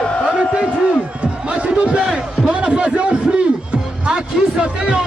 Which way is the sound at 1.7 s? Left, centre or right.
Right.